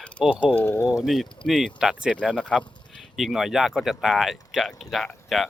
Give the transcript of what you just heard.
โอ้โห นี่ตัดเสร็จแล้วนะครับ อีกหน่อยหญ้าก็จะตายจะ